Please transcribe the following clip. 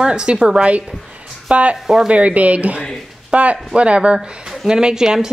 Weren't super ripe, or very big, but whatever. I'm going to make jam